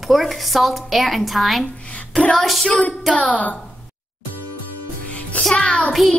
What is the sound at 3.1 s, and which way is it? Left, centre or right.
Speech, left.